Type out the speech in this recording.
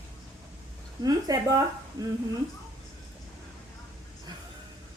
แซ่บบ่อือหือ